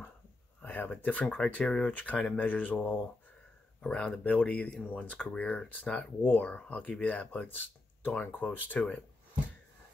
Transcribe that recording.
I have a different criteria which kind of measures all around ability in one's career. It's not WAR, I'll give you that, but it's darn close to it.